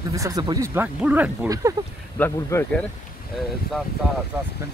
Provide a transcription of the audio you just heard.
Wiesz, co chcę powiedzieć? Black Bull Red Bull. Black Bull Burger. Za spędzenie.